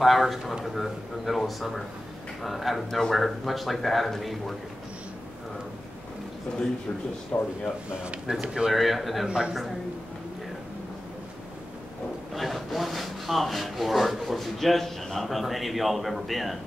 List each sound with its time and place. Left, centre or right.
0.0 s speech: centre
7.3 s speech: left
8.3 s speech: centre
8.7 s speech: centre
12.4 s speech: centre